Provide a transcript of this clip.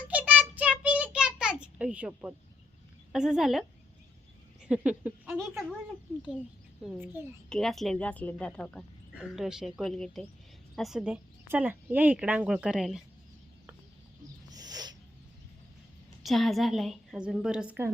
शपथ, असं झालं. आणि इथं बोलत केलंय. घासलेत घासलेत दात. हो का, ब्रश आहे, कोलगेट आहे. असू दे, चला या इकडं आंघोळ करायला. चहा झालाय, अजून बरंच काम.